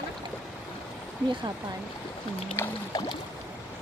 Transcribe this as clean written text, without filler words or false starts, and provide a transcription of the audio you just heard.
นี่ค่ะไป